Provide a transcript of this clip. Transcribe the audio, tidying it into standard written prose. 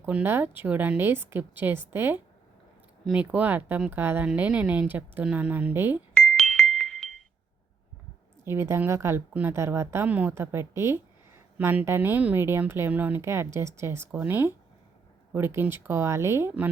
కాకుండా చూడండి, స్కిప్ చేస్తే మీకు అర్థం కాదండి నేనేం చెప్తున్నానండి. ఈ విధంగా కలుపుకున్న తర్వాత మూత పెట్టి మంటని మీడియం ఫ్లేమ్లోనికి అడ్జస్ట్ చేసుకొని ఉడికించుకోవాలి.